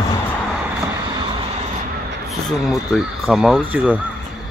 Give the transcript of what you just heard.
추석 또 가마우지가.